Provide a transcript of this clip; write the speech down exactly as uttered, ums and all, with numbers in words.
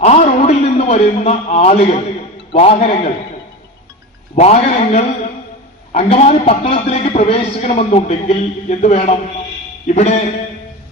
ആ റോഡിൽ നിന്ന് വരുന്ന ആളുകൾ, വാഹനങ്ങൾ വാഹനങ്ങൾ അങ്കമാലി പട്ടണത്തിലേക്ക് പ്രവേശിക്കണമെന്നുണ്ടെങ്കിൽ എന്ത് വേണം? ഇവിടെ.